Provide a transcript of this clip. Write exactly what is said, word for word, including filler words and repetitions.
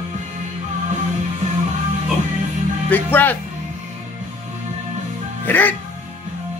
Big breath. Hit it.